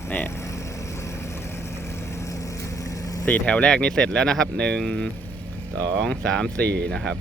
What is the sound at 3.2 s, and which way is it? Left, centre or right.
Speech, left.